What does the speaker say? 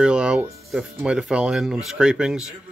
Out that might have fell in on scrapings.